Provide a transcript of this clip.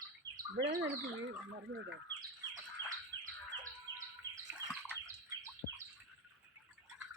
ഇവിടെ നിനക്ക് മറിഞ്ഞൂടെ?